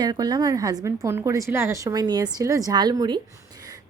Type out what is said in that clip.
Share করলাম। আর husband phone করেছিল, আসার সময় নিয়ে এসেছিলো ঝালমুড়ি।